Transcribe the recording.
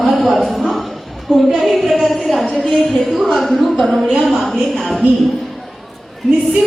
महत्वाचं हा, कोणत्याही प्रकारचे राजकीय हेतू हा ग्रुप बनवण्यामागे नाही. निश्चित.